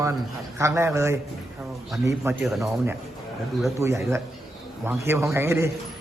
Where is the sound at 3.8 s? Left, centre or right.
Centre.